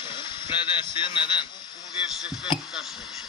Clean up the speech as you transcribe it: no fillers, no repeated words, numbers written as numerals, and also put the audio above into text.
Nədənsə, nədən? Universitetdə dərs vermişəm.